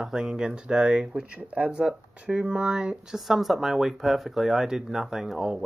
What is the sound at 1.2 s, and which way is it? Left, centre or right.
Speech, right.